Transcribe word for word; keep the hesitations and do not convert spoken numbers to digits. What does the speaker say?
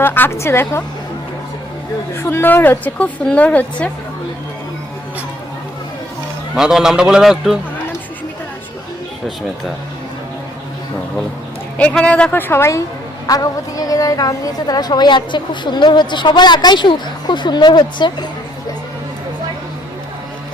আঁকছে দেখো, সুন্দর হচ্ছে, খুব সুন্দর হচ্ছে। মা, তোমার নামটা বলে দাও একটু। আমার নাম সুস্মিতা রাজকোট। সুস্মিতা, হ্যাঁ, বলো। এখানে দেখো সবাই আঁকা প্রতিযোগিতায় নাম দিয়েছে, তারা সবাই আঁকছে, খুব সুন্দর হচ্ছে, সবার আঁকাই সু- খুব সুন্দর হচ্ছে।